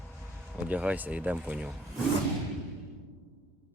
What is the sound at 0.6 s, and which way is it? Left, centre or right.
Speech, right.